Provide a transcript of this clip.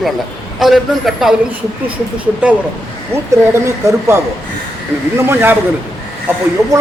அதில் எப்படி கட்டினா அதுல இருந்து சுட்டு சுட்டு சுட்டாக வரும். ஊற்றுற இடமே கருப்பாகும். எனக்கு இன்னமும் ஞாபகம் இருக்குது. அப்போ எவ்வளோ